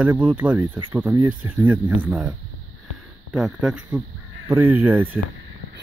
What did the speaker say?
Будут ловить, а что там есть или нет, не знаю. Так что проезжайте.